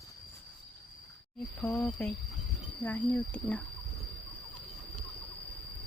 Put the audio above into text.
Ib phob pem lab nyuj tim no.